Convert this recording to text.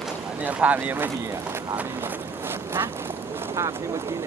อันนี้ภาพนี้ยังไม่มีอ่ะภาพไม่มี ฮะ ภาพที่เมื่อกี้